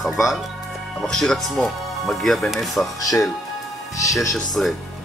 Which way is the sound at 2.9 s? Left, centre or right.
Left.